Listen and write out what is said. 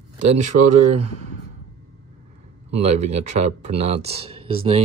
Dennis Schroeder. I'm not even gonna try to pronounce his name.